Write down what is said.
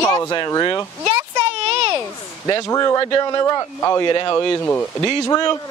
Hoes ain't real. Yes, they is. That's real right there on that rock? Oh yeah, that hoe is moving. These real?